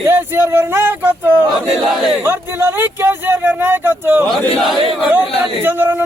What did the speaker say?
కేసీఆర్ గారి నాయకత్వం వర్ధిల్లాలి. కేసీఆర్ గారి నాయకత్వం. చంద్రన్న.